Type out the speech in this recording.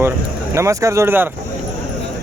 नमस्कार जोडीदार.